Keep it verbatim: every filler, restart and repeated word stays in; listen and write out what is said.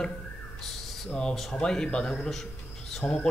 সবাই এই বাধাগুলো সম।